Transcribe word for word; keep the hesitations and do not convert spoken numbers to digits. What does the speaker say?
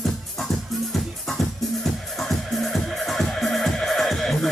(no speech)